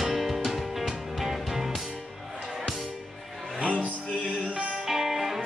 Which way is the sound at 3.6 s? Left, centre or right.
Right.